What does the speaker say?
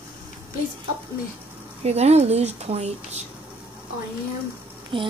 Please help me. You're gonna lose points. I am. Yeah.